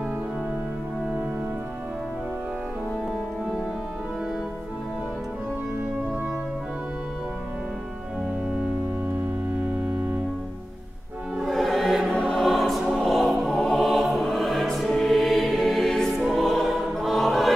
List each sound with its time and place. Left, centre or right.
9.2 s organ: centre
11.4 s music: centre
12.1 s choir: centre
12.4 s music: centre
17.0 s choir: centre